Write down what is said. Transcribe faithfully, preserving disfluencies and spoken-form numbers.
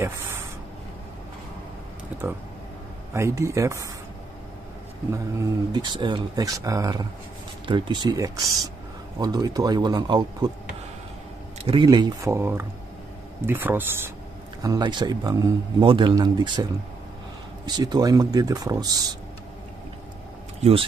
F. Ito, I D F ng Dixell X R thirty C X. Although ito ay walang output relay for defrost, unlike sa ibang model ng Dixell, is ito ay magde-defrost using